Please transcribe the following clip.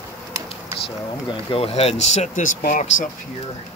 So I'm going to go ahead and set this box up here.